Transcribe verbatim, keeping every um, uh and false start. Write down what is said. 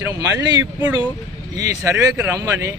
మళ్ళీ ఇప్పుడు ఈ సర్వేకి రమ్మని.